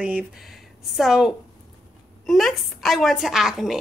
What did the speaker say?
So next I went to Acme.